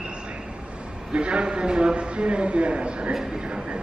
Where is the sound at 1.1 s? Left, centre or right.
Right.